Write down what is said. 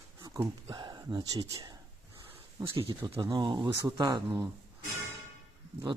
Значить, ну скільки тут? Ну, висота, ну, 2.